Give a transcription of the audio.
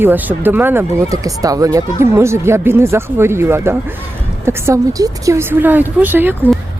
Щоб до мене було таке ставлення, тоді, може б, я б і не захворіла. Да? Так само дітки ось гуляють, боже, як.